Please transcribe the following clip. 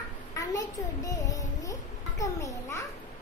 ಅನ್ನ ಚುಡ್ಡು. మేళ.